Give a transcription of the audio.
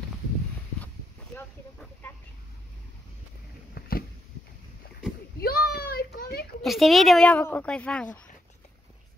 Jeste video Jovo koliko je falilo?